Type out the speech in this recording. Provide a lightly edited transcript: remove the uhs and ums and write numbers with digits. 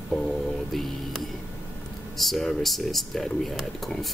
All the services that we had configured.